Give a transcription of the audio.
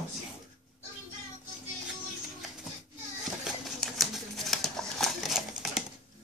Sigur. Îmi îmbracă.